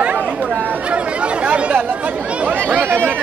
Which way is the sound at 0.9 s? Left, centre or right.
Right.